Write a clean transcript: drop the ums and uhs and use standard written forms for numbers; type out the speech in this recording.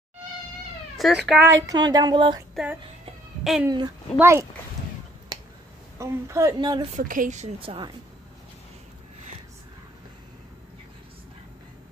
Subscribe, comment down below, and like, put notification sign.